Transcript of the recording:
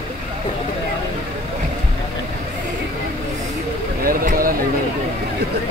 வேறு தடவை.